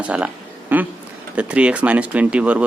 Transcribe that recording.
आला, हं? तर 3x minus 20 बरोबर.